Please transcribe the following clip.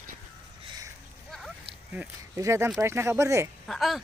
વિશાલ, તને પ્રશ્ન ખબર છે? હા.